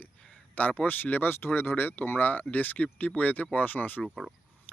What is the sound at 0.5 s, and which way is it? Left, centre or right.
Speech, left.